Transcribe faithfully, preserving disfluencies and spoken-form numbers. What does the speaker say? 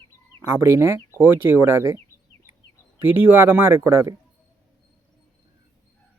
அப்படின்னு கோச்சிக்க கூடாது, பிடிவாதமாக இருக்கக்கூடாது.